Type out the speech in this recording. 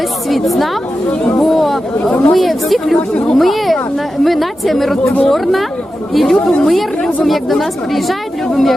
Весь світ знав, бо ми всіх любимо. Ми нація миротворна і любимо мир, любимо, як до нас приїжджають, любимо, як.